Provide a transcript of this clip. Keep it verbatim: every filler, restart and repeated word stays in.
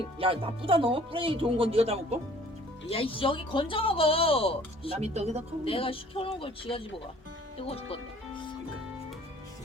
야, 나쁘다 너. 뿌랭이 좋은 건 네가 다 먹고. 야, 이씨, 여기 건져 먹어. 남이 떡이 더 커. 내가 시켜놓은 걸 지가 집어가. 뜨거워 죽겠네.